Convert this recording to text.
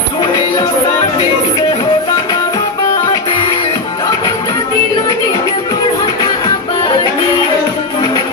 सुनीला शादी से होला बर्बादी। तब तो दिनो दिन बढ़ता आबादी।